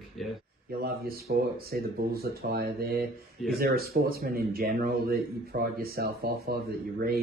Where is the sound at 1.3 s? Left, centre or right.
Right.